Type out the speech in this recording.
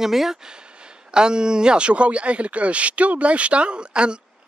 Meer. En ja, zo gauw je eigenlijk stil blijft staan en